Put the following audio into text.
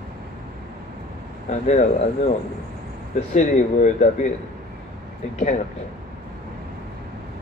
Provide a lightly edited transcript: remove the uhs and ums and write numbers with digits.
Anel, Anon, the city where David encamped.